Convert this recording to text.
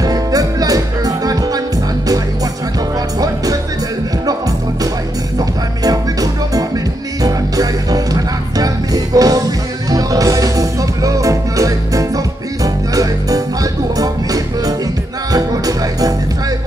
Live them life earth and ants and fly. Watch enough a ton Jezebel, enough a ton spy. Sometimes me have to go down on my knees and cry. And ask tell me go really your life. Some love in your life, some peace in your life. Although my people things not run right. Strive.